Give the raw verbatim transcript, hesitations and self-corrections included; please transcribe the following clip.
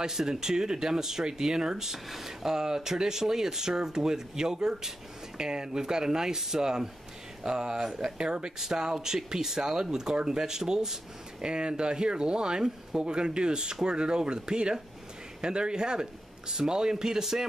Slice it in two to demonstrate the innards. Uh, traditionally, it's served with yogurt, and we've got a nice um, uh, Arabic style chickpea salad with garden vegetables. And uh, here the lime, what we're gonna do is squirt it over the pita, and there you have it, Somalian pita sandwich.